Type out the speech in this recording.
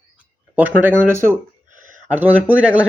প্রশ্নটা এখানে রয়েছে। আর তোমাদের প্রতিটা ক্লাসে।